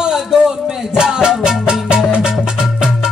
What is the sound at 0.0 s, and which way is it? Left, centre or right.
Music, centre.